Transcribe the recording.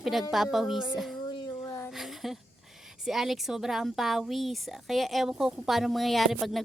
Pinagpapawis. Si Alex sobra ang pawis. Kaya ewan ko kung paano mangyayari pag.